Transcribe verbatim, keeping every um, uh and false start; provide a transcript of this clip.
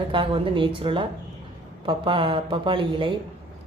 அதுக்காக வந்து நேச்சுரலாக பப்பா பப்பாளி இலை.